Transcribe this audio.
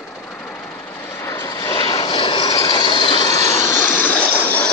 (no speech)